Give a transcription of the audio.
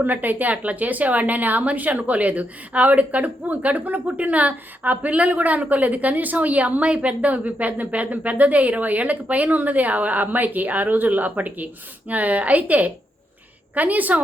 ఉన్నట్టయితే అట్లా చేసేవాడిని అని ఆ మనిషి అనుకోలేదు. ఆవిడ కడుపున పుట్టిన ఆ పిల్లలు కూడా అనుకోలేదు. కనీసం ఈ అమ్మాయి పెద్ద పెద్ద పెద్ద పెద్దదే, 20 ఏళ్ళకి పైన ఉన్నది ఆ అమ్మాయికి ఆ రోజుల్లో అప్పటికి. అయితే కనీసం.